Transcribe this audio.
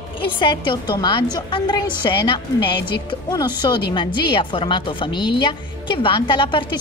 Il 7-8 maggio andrà in scena Magic, uno show di magia formato famiglia che vanta la partecipazione.